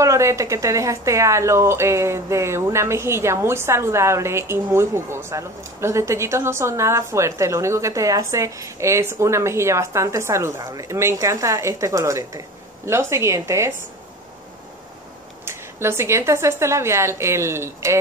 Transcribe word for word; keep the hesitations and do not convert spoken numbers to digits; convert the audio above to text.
Colorete que te deja este halo eh, de una mejilla muy saludable y muy jugosa. Los, los destellitos no son nada fuertes, lo único que te hace es una mejilla bastante saludable. Me encanta este colorete. Lo siguiente es, lo siguiente es este labial, el